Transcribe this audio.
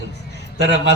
तर.